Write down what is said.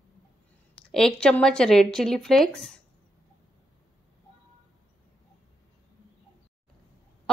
1 चम्मच red chilli flakes.